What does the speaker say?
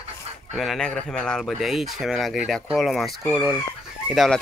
Femela neagră, femela albă de aici, femela gri de acolo, masculul. Îi dau la